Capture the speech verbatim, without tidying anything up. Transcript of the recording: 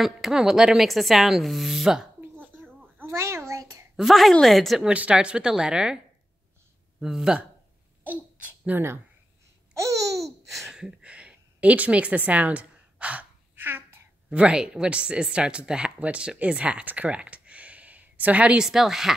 Come on, what letter makes the sound V? Violet. Violet, which starts with the letter V. H. No, no. H. H makes the sound H. Hat. Right, which is, starts with the hat, which is hat, correct. So how do you spell hat?